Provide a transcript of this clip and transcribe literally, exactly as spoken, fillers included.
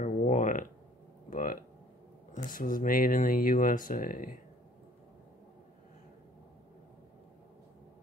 Or what, but this was made in the U S A.